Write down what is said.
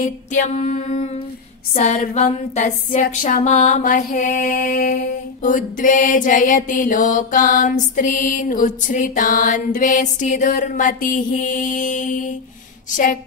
नित्यम् सर्वं तस्य क्षमामहे। उद्वेजयति लोकां स्त्रीन् उच्छ्रितान् द्वेष्टि दुर्मतिः।